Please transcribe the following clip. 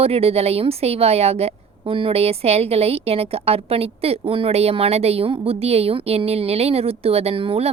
போரிடுதலையும் செய்வாயாக. உன்னுடைய செயல்களை எனக்கு அர்ப்பணித்து உன்னுடைய மனதையும் புத்தியையும் என்னில் நிலைநிறுத்துவதன் மூலம்.